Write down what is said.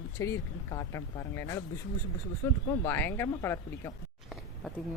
செடி இருக்குன்னு காட்டுறேன் பாருங்களேன். என்னால் புஷு புஷு புஷு புஷுன்னு இருக்கும், பயங்கரமாக கலர் பிடிக்கும். பார்த்தீங்களா?